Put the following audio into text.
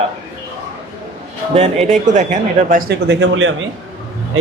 দেন এটা একটু দেখেন, এটার প্রাইসটা একটু দেখে বলি আমি।